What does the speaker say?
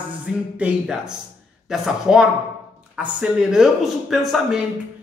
Inteiras. Dessa forma, aceleramos o pensamento.